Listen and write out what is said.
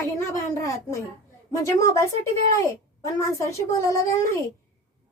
काही ना भान राहत नाही. म्हणजे मोबाईलसाठी वेळ आहे, पण माणसांशी बोलायला वेळ नाही.